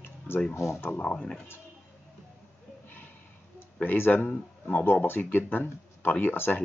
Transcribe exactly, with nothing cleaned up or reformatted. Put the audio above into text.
زي ما هو مطلعه هنا كده. فإذا الموضوع بسيط جدا، طريقه سهلة.